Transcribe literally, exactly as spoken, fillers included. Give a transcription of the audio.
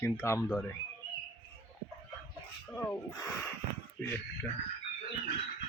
কিন্তু আম ধরে। একটা।